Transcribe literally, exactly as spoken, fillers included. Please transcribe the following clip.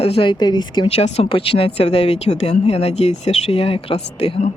За італійським часом почнеться в дев'ять годин. Я надіюся, що я якраз встигну.